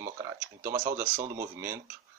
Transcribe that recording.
Democrático. Então, uma saudação do movimento.